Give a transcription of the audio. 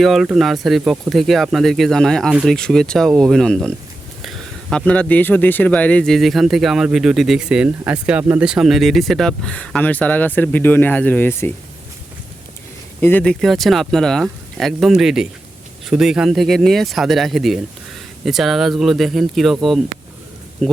Alt নার্সারির পক্ষ থেকে আপনাদেরকে জানাই আন্তরিক শুভেচ্ছা ও অভিনন্দন। আপনারা দেশ ও দেশের বাইরে যে যেখান থেকে আমার ভিডিওটি দেখছেন, আজকে আপনাদের সামনে ready set up আমের চারা গাছের ভিডিও নিয়ে হাজির হয়েছি। এই যে দেখতে পাচ্ছেন আপনারা, একদম রেডি, শুধু এখান থেকে নিয়ে ছাদে রাখে দিবেন। এই চারা গাছগুলো দেখেন কীরকম।